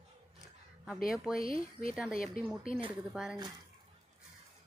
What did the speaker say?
அப்படியே போய் வீட்டாண்ட எப்படி முட்டின்னு இருக்குது பாருங்கள்.